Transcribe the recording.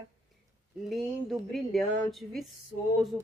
Lindo, brilhante, viçoso.